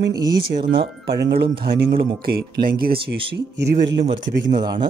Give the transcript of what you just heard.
E ചേർന്ന പഴങ്ങളും ധാന്യങ്ങളുമൊക്കെ ലൈംഗിക ശേഷി ഇരുവരിലും വർദ്ധിപ്പിക്കുന്നതാണ്.